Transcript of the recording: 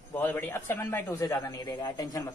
बहुत बढ़िया। अब 7/2 से ज्यादा नहीं देगा, टेंशन मत।